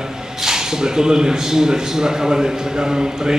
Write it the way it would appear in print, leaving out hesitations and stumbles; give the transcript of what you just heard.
Sobre todo en el sur. El sur acaba de entregarme un premio.